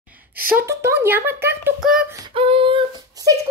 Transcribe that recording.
Защото то няма как тук всичко.